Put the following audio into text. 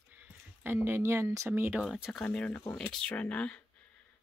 And then yan sa middle. At saka meron akong extra na.